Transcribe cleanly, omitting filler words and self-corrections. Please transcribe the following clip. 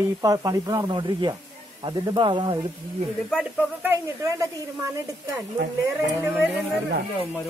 ഈ പണിപ്പ് നടന്നുകൊണ്ടിരിക്കുക, അതിന്റെ ഭാഗമാണ് ഇത്. ഇത് പഠിപ്പൊക്കെ കഴിഞ്ഞിട്ട് വേണ്ട തീരുമാനം എടുക്കാൻ. മുന്നേ റെയിൽ വരുന്നത്.